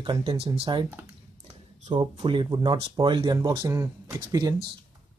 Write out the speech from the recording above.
Contents inside, so hopefully it would not spoil the unboxing experience.